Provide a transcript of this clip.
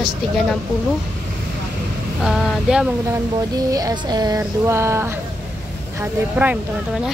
S360. Dia menggunakan bodi SR2 HD Prime teman-teman ya.